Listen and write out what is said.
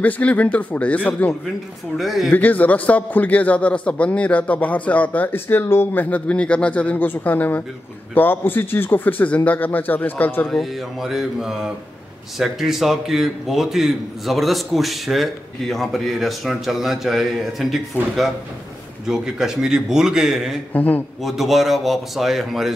Basically winter food है ये, सर्दियों विंटर फूड है ये। Because रास्ता अब खुल गया, ज़्यादा रास्ता बंद नहीं रहता, बाहर से आता है, इसलिए लोग मेहनत भी नहीं करना चाहते इनको सुखाने में। तो आप उसी चीज़ को फिर से जिंदा करना चाहते हैं इस कल्चर को। ये हमारे सेक्रेटरी साहब की बहुत ही ज़बरदस्त कोशिश है कि यहाँ पर ये रेस्टोरेंट चलना चाहिए एथेंटिक फूड का, जो कि कश्मीरी भूल गए हैं, वो दोबारा वापस आए हमारे।